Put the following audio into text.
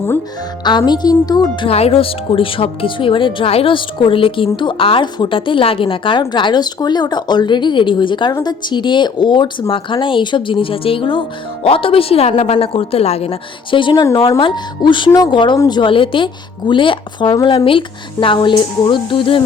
আমি কিন্তু dry roast করি সব কিছু। এবারে ড্রাই রোস্ট করলে কিন্তু আর ফোটাতে লাগে না, কারণ ড্রাই রোস্ট করলে ওটা অলরেডি রেডি হয়ে যায়। কারণ ওটা চিড়ে, ওটস, মাখানা এইসব জিনিস আছে, এইগুলো অত বেশি রান্না বান্না করতে লাগে না। সেই জন্য নর্মাল উষ্ণ গরম জলেতে গুলে ফর্মুলা মিল্ক, না হলে গরুর দুধে।